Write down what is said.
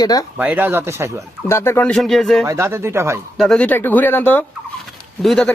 এটা? ভাই, এটা জাতে শাহিওয়াল। দাঁতের কন্ডিশন কি হয়েছে? ভাই, দাঁতে দুইটা ভাই। দাঁতের দুইটা, একটু ঘুরিয়ে দেন তো। দুই দাঁতের।